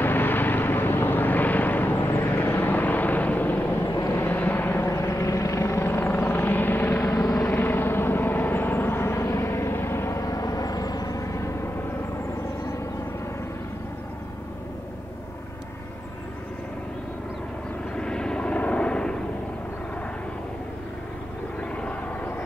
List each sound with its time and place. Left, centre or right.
0.0 s vehicle: left
4.8 s helicopter: left
17.9 s vehicle: centre
21.5 s vehicle: left